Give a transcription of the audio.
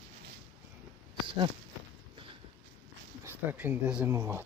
Все. Ось так він де зимувати.